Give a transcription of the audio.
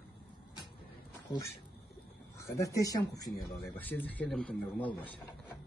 خوب شد. قدر تیز هم خوب شنی لاله، بخشی از خیلی می‌تونه نرمال باشه.